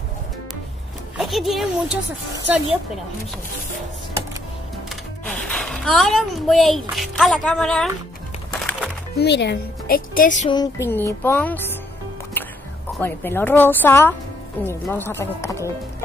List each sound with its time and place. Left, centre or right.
1.1 s speech: centre
5.2 s speech: centre
9.1 s a woman's voice: left
10.5 s music: centre
13.0 s music: centre